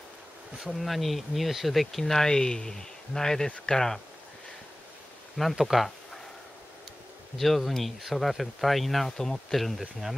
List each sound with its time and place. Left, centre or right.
0.7 s speech: centre
5.6 s speech: centre
7.3 s speech: centre